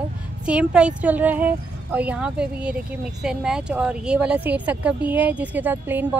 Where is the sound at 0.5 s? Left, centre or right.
Centre.